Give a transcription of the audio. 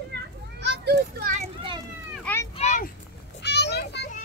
Og du står Anton. Anton.